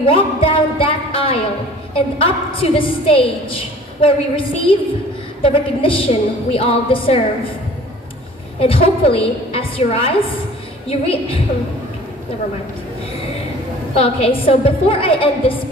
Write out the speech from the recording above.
Walk down that aisle and up to the stage where we receive the recognition we all deserve. And hopefully, as you rise, you never mind. Okay, so before I end this